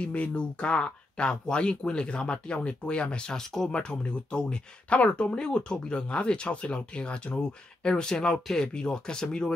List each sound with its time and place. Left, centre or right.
0.0 s speech: left